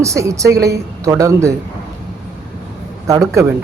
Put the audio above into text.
இச்சைகளை தொடர்ந்து தடுக்க வேண்டும்.